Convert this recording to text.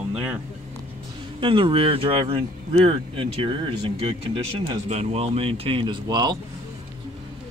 There. And the rear interior is in good condition, has been well maintained as well.